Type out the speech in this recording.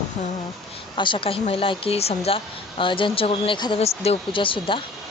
अशा काही महिला आहे की समजा ज्यांच्याकडून एखाद्या वेळेस देवपूजासुद्धा.